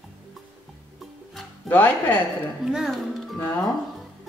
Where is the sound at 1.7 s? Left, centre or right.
Left.